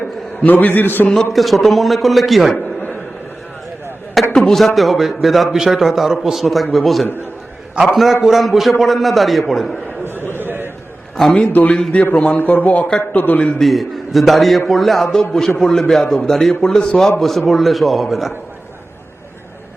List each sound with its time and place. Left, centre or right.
0.4 s a man's voice: left
1.1 s a man's voice: centre
4.4 s a man's voice: centre
10.3 s a sound: right
11.2 s a man's voice: centre
11.7 s speech: centre
13.6 s a man's voice: centre